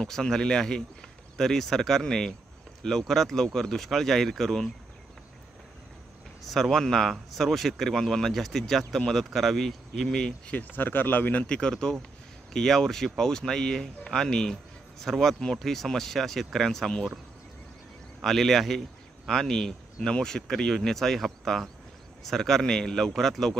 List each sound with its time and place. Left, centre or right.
0.0 s speech: centre
6.5 s speech: centre
10.4 s speech: left
11.4 s speech: centre
18.2 s speech: centre